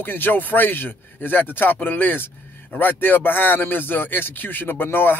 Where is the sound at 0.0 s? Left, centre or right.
Left.